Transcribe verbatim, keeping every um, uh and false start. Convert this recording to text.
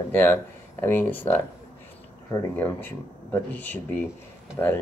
Down. I mean, it's not hurting him too, but it should be about an